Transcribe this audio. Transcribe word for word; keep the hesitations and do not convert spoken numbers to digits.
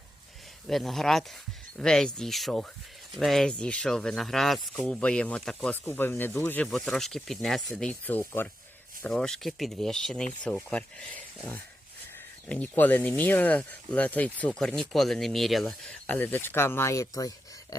Виноград весь дійшов. Весь дійшов виноград, скубаємо тако, скубаємо не дуже, бо трошки піднесений цукор. Трошки підвищений цукор. О. Ніколи не міряла той цукор, ніколи не міряла. Але дочка має той.